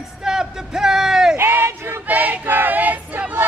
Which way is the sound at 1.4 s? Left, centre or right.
Right.